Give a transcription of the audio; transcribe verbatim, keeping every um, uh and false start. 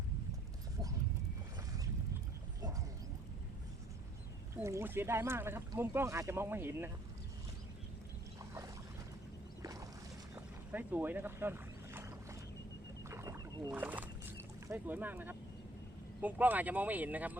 โอ้โหเสียดายมากนะครับ มุมกล้องอาจจะมองไม่เห็นนะครับ ไซส์สวยนะครับต้น โอ้โห ไซส์สวยมากนะครับ มุมกล้องอาจจะมองไม่เห็นนะครับ